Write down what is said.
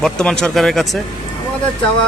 বর্তমান সরকারের কাছে? আমাদের চাওয়া।